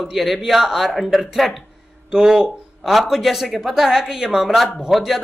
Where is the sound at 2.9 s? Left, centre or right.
Centre.